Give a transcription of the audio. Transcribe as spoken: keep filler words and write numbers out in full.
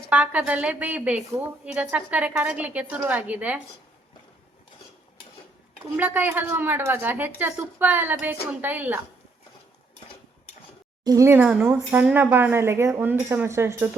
ಪಾಕದಲ್ಲೇ ಬೇಯಬೇಕು. ಈಗ ಸಕ್ಕರೆ ಕರಗಲಿಕ್ಕೆ ಶುರುವಾಗಿದೆ. ಕುಂಬಳಕಾಯಿ ಹಲ್ವ ಮಾಡುವಾಗ ಹೆಚ್ಚ ತುಪ್ಪ ಎಲ್ಲ ಬೇಕು ಅಂತ ಇಲ್ಲ. ಇಲ್ಲಿ ನಾನು ಸಣ್ಣ ಬಾಣಲೆಗೆ ಒಂದು ಚಮಚದಷ್ಟು.